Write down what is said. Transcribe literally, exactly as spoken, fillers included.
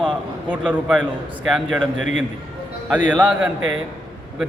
కోట్ల రూపాయలు స్కామ్ చేయడం జరిగింది. అది ఎలాగంటే ఒక.